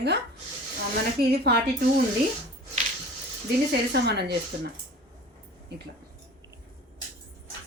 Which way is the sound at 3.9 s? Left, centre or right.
Right.